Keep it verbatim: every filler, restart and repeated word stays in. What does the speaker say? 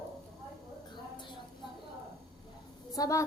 Sabah.